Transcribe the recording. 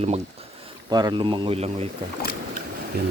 Para lumangoy-langoy ka. Yan.